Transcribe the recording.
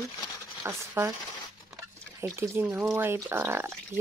أصفر، هيبتدي ان هو يبقى.